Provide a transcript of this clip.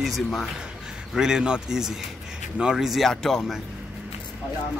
Easy, man. Really not easy. Not easy at all, man.